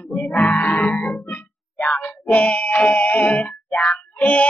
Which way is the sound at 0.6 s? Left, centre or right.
Left.